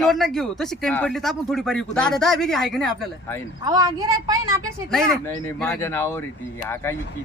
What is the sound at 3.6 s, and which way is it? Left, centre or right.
Speech, centre.